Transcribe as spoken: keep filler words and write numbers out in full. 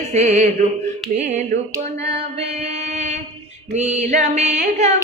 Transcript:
సేరు మేలుకొనవే. నీలమేఘ.